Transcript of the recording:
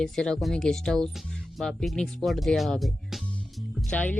সেরকমই guest house বা picnic spot দেওয়া হবে। চাইলে।